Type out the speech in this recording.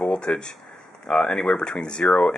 Voltage anywhere between 0